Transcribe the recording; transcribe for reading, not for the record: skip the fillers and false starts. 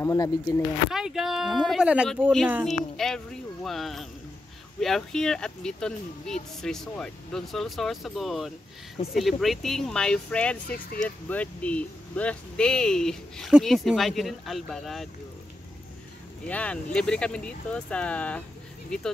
Amo na video na yan. Hi guys! Amo na pala, Good nagpuna. evening everyone. We are here at Biton Beach Resort, Donsol Sorsogon, celebrating my friend's 60th birthday, Miss Evangeline Alvarado. Ayan, libre kami dito sa Biton.